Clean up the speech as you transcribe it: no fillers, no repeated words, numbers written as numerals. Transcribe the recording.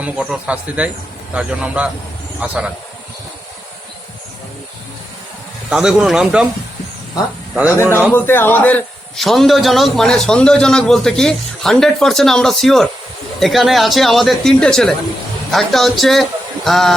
কঠোর শাস্তি দেয়, তার জন্য আমরা আশা রাখি। তাদের কোনো নাম টাম? হ্যাঁ, তাদের কোনো নাম? বলতে আমাদের সন্দেহজনক, মানে সন্দেহজনক বলতে কি 100% আমরা শিওর। এখানে আছে আমাদের তিনটে ছেলে, একটা হচ্ছে।